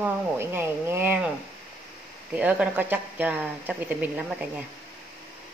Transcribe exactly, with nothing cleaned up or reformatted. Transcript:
Ngon mỗi ngày nha. Cái ớt nó có chất chất vitamin lắm đó cả nhà.